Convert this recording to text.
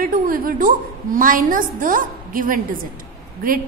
Do? We will do minus the given digit. Greater.